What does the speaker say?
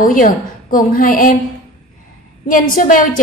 Vũ Dượng cùng hai em. Nhìn Subeo.